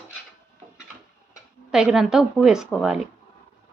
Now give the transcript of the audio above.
తగినంత ఉప్పు వేసుకోవాలి.